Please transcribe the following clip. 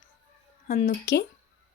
ಅನ್ನಕ್ಕೆ.